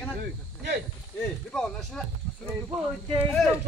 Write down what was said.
Hipau na shi.